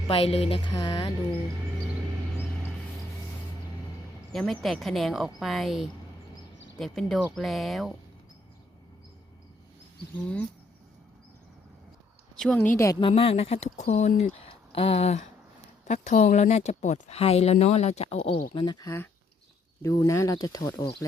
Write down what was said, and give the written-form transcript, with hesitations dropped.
ไปเลยนะคะ ดู ยังไม่แตกแขนงออกไป แตกเป็นดอกแล้ว ช่วงนี้แดดมามากนะคะ ทุกคน ฟักทองเราน่าจะปลอดภัยแล้วเนาะเราจะเอาออกแล้วนะคะ ดูนะเราจะถอดออกแล้ว